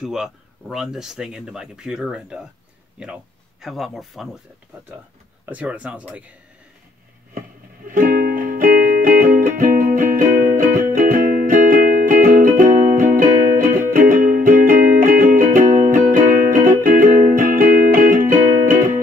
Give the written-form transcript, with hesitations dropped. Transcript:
To run this thing into my computer and, you know, have a lot more fun with it. But let's hear what it sounds like.